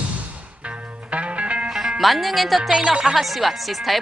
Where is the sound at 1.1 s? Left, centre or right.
Right.